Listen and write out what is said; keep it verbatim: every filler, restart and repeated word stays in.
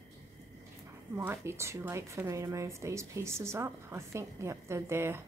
Might be too late for me to move these pieces up. I think, yep, they're there.